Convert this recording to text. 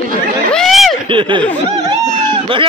میں کہیا۔